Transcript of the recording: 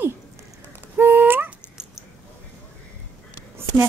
Sniff.